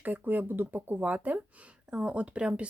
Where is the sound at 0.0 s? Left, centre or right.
Right.